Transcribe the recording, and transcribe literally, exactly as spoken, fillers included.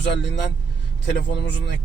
Özelliğinden telefonumuzun.